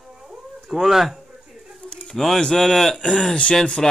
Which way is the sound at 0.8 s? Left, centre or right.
Centre.